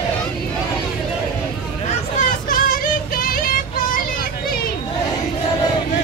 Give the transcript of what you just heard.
अगवाकारी के ये पॉलिसी।